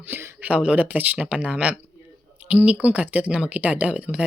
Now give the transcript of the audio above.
சவுலோட பிரச்சனை பண்ணாமல். இன்றைக்கும் கர்த்தர் நம்மக்கிட்ட அதான் விரும்புகிறார்.